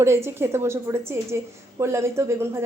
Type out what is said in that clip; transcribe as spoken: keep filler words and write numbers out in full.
করে এই যে খেতে বসে পড়েছি। এই যে বললামই তো বেগুন ভাজা।